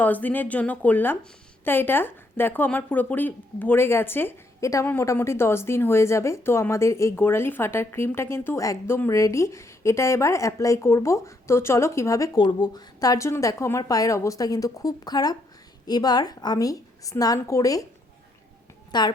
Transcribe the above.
10 দিনের জন্য করলাম। তাই এটা দেখো আমার পুরোপুরি ভরে গেছে। এটা আমার মোটামুটি 10 দিন হয়ে যাবে। তো আমাদের এই গোড়ালি ফাটার ক্রিমটা কিন্তু একদম রেডি। এটা এবার অ্যাপ্লাই করব। তো চলো কিভাবে করব। তার জন্য দেখো আমার পায়ের অবস্থা কিন্তু খুব খারাপ। এবার আমি স্নান করে তার।